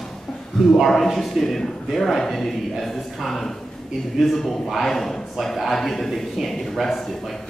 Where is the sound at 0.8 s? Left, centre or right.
Centre.